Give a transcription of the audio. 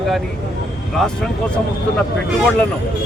కానీ రాష్ట్రం కోసం వస్తున్న పెట్టుబడులను.